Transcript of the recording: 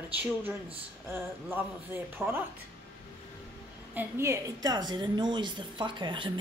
Children's love of their product. And yeah, it does. It annoys the fuck out of me.